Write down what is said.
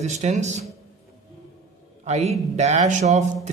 Resistance I dash of.